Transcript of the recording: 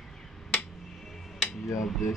ये आप देख।